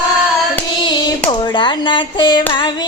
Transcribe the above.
આવી. ભોળાનાથે વાવી.